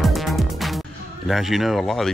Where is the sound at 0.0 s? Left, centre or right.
Centre.